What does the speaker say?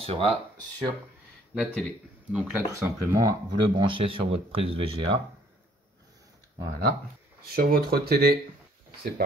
Sera sur la télé. Donc là, tout simplement, vous le branchez sur votre prise VGA. Voilà. Sur votre télé, c'est parti.